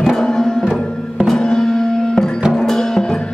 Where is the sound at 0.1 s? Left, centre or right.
Centre.